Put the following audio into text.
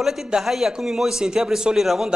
Ҳолати даҳаи якуми моҳи сентябри соли равон.